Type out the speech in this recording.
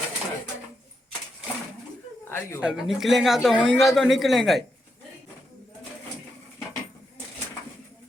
अब निकलेगा तो होएगा तो निकलेगा ही।